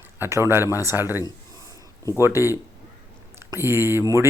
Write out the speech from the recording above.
అట్లా ఉండాలి మన సాల్డరింగ్. ఇంకోటి ఈ ముడి.